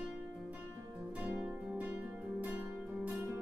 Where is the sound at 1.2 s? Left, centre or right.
Right.